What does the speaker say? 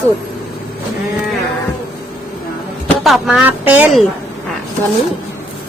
สุด ตัวต่อมาเป็นตัวนี้